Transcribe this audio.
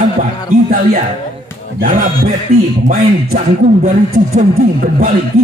Kita lihat Dara Betty, pemain jangkung dari Cijeungjing kembali.